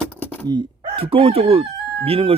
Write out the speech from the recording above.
이 두꺼운 쪽으로 미는 것이.